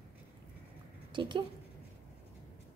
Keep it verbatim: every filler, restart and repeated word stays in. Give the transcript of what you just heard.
ठीक है।